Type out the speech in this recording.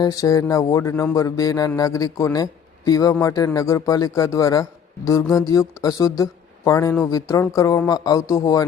શહેરના ward number 2ના નાગરિકોને પીવા માટે નગરપાલિકા દ્વારા દુર્ગંધયુક્ત અશુદ્ધ પાણીનું વિતરણ કરવામાં આવતું હોવાની.